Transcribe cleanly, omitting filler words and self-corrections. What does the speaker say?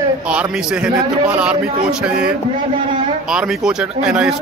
Army से है Netrapal, army coach है ये, army coach and NIS।